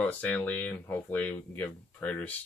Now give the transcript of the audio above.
Stan Lee, and hopefully we can give Praetor's